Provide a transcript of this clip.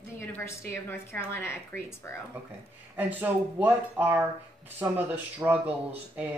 The University of North Carolina at Greensboro. Okay. And so what are some of the struggles